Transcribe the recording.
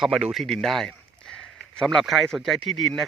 เข้ามาดูที่ดินได้ สำหรับใครสนใจที่ดินนะ